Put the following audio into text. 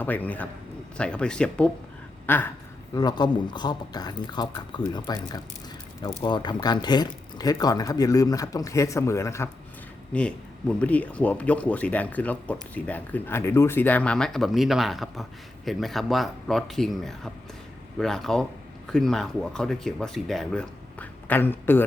าไปตรงนี้ครับ ใส่เข้าไปเสียบปุ๊บอ่ะแล้วเราก็หมุนครอบปากกานี้ครอบกลับคืนเข้าไปนะครับ แล้วก็ทำการ test ก่อนนะครับ อย่าลืมนะครับ ต้อง test เสมอนะครับ นี่หมุนไปที่หัวยกหัวสีแดงขึ้นแล้วกดสีแดงขึ้นอ่ะเดี๋ยวดูสีแดงมาไหมแบบนี้มาครับ เห็นไหมครับว่า Rotring เนี่ยครับ เวลาเขาขึ้นมาหัวเขาจะเขียนว่าสีแดงด้วย กันเตือน